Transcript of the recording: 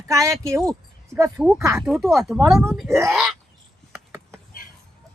કાયા કેવું શીખર શું ખાધું તું અથવાળાનું?